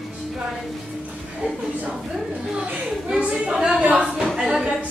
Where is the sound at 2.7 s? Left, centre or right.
Right.